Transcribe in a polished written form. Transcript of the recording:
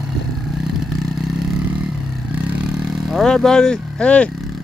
All right, buddy. Hey.